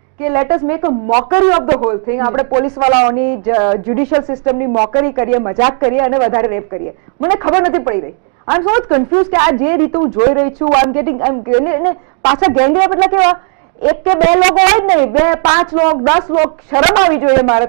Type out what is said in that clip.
કે let us make a mockery of the whole thing. આપણે પોલીસવાળાઓની, judicial સિસ્ટમની મોકરી કરીએ, મજાક કરીએ અને વધારે રેપ કરીએ. મને ખબર નથી પડી રહી. I am so much confuse કે આ જે રીતે હું જોઈ રહી છું, આઈ એમ ગેટિંગ આઈ એને પાછા ગેંગ રેપ એટલે કેવા, એક કે બે લોકો હોય જ નહીં, બે પાંચ લોક, 10 લોક, શરમ આવી જોઈએ મારે.